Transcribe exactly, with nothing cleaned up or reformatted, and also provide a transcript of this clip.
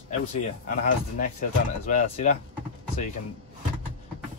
Out to you, and it has the neck tilt on it as well, see that? So you can